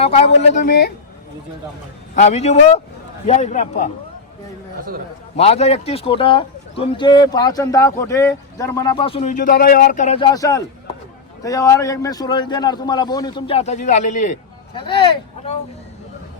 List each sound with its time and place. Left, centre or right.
0.0 s a man's voice: left
2.1 s a man's voice: left
5.4 s speech: centre